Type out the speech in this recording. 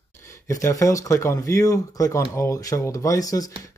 If that fails, click on View, click on All, Show All Devices.